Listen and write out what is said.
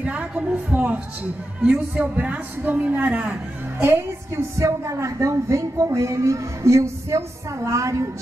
Como forte, e o seu braço dominará. Eis que o seu galardão vem com ele, e o seu salário.